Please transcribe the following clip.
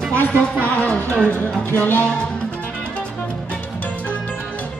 Pásítọ̀ Fáṣọ̀rẹ́ Akíọ́lá.